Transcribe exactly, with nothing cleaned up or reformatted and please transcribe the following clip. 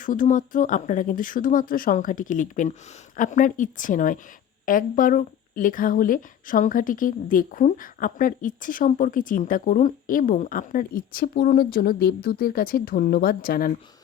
শুধুমাত্র আপনারা কিন্তু শুধুমাত্র সংখ্যাটিকে লিখবেন, আপনার ইচ্ছে নয়। একবারও লেখা হলে সংখ্যাটিকে দেখুন, আপনার ইচ্ছে সম্পর্কে চিন্তা করুন এবং আপনার ইচ্ছে পূরণের জন্য দেবদূতের কাছে ধন্যবাদ জানান।